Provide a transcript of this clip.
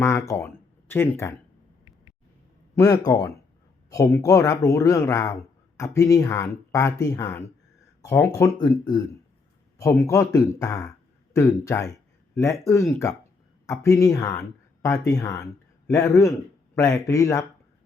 มาก่อนเช่นกัน เมื่อก่อน ผมก็รับรู้เรื่องราวอภินิหารปาฏิหาริย์ของคนอื่นๆ ผมก็ตื่นตา ตื่นใจและอึ้งกับอภินิหารปาฏิหาริย์และเรื่องแปลกลี้ลับ